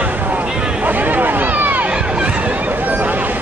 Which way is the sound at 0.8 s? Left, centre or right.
Right.